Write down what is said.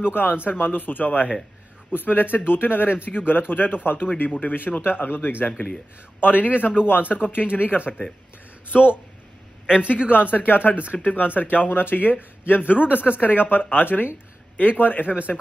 लोग का आंसर मान लो सोचा हुआ है, उसमें let's say 2-3 अगर एमसीक्यू गलत हो जाए तो फालतू में डिमोटिवेशन होता है अगला तो एग्जाम के लिए, और एनीवेज हम लोग वो आंसर को अब चेंज नहीं कर सकते। सो एमसीक्यू का आंसर क्या था, डिस्क्रिप्टिव का आंसर क्या होना चाहिए, ये हम जरूर डिस्कस करेगा, पर आज नहीं, एक बार एफएमएसएम।